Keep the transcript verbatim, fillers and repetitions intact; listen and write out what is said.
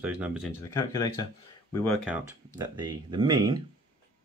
Those numbers into the calculator, we work out that the, the mean